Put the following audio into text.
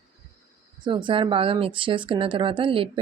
So ఒకసారి బాగా mix చేసుకున్న తర్వాత లిడ్.